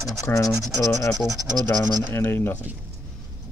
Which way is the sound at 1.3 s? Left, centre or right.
Right.